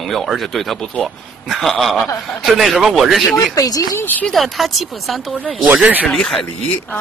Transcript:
友，而且对他不错。啊，是那什么，我认识李北京新区的，他基本上都认识。我认识李海狸。